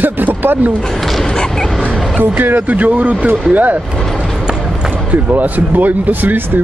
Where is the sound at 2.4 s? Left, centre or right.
Right.